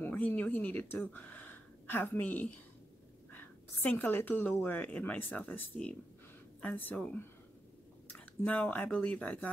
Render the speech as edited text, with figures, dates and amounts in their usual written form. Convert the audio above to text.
He knew he needed to have me sink a little lower in my self-esteem. And so now I believe that God